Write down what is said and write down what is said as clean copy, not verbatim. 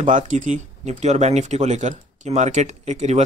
बात की थी निफ्टी और बैंक निफ्टी को लेकर कि मार्केट एक रिवर्स।